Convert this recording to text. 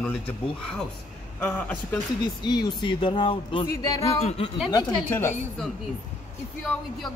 Knowledgeable house. As you can see this, hii usidharau. Don't Usidharau. Let me tell you the Natalie, us. Use of this. If you are with your